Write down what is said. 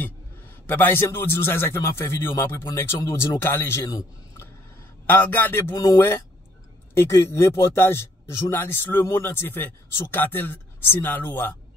Pèp ayisyen, m toujou di nou sa, se sa k fè m ap fè videyo, m ap reponn nèg sa yo, m toujou di nou kale je nou. Al gade pou nou wè e ke repòtaj jounalis lemond antye fè sou katèl Sinaloa.